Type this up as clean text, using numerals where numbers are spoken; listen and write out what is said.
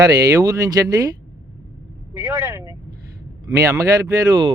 సరే, ఏ ఊరు నుంచి అండి? విజయవాడేనండి. మీ అమ్మగారి పేరు?